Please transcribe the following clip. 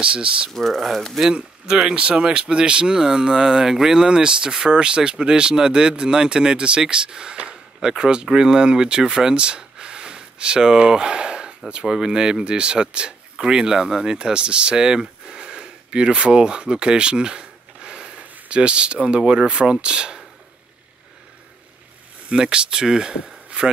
This is where I have been doing some expedition, and Greenland is the first expedition I did in 1986. I crossed Greenland with two friends, so that's why we named this hut Greenland, and it has the same beautiful location just on the waterfront next to French.